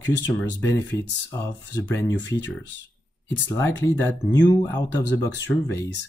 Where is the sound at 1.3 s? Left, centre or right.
Centre.